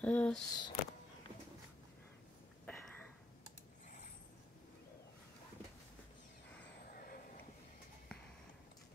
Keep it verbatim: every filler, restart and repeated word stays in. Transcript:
This.